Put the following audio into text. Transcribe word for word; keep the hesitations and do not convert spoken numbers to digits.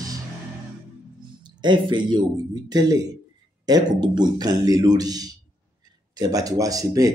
Ẹ fẹ́ yẹ òwìwí tẹ́lẹ̀, ẹ kó gbogbo nǹkan lé lórí. Tẹ́ bá ti wá ṣe bẹ́ẹ̀.